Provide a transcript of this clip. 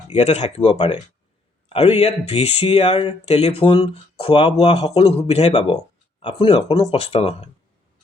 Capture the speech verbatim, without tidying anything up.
ইয়াতে থাকিব পাৰে। আৰু ইয়াত V C R, telephone, খোৱা বোৱা সকলো সুবিধাই পাব। আপুনি অকণো কষ্ট নহয়।